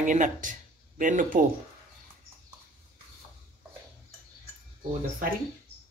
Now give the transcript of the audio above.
Ngi natt benn pot de farine.